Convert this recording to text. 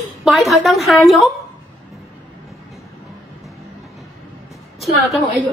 បាយត្រូវដឹងថាខ្ញុំឆ្លាតហ្នឹងអី។